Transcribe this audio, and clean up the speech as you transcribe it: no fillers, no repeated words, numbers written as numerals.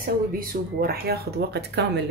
أسوي بيه soup هو راح ياخذ وقت كامل.